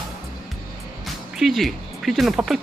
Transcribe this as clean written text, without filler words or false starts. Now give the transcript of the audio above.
PG는 perfect.